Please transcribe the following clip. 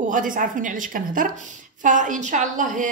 وغادي تعرفوني علاش كنهضر. فان شاء الله.